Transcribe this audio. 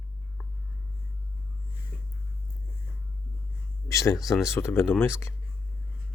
Пішли, занесу тебе до миски.